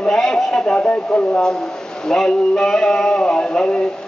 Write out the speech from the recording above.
একসাথে আদায় করলাম। আল্লাহ, এভাবে।